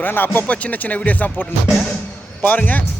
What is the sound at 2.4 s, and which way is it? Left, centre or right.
Speech, left.